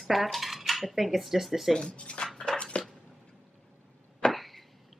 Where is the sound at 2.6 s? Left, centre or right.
Left.